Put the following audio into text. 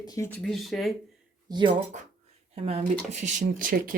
Hiçbir şey yok. Hemen bir fişini çekelim.